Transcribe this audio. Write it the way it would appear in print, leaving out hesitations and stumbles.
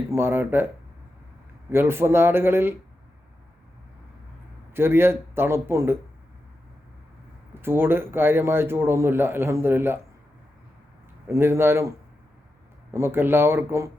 മാറാട്ടെ. Gulf നാടുകളിൽ ചെറിയ തണുപ്പുണ്ട്, ചൂട് കാര്യമായ ചൂടൊന്നുമില്ല, അൽഹംദുലില്ലാ. എന്നിരുന്നാലും നമുക്കെല്ലാവർക്കും.